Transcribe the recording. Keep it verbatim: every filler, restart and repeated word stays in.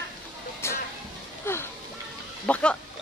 Baka.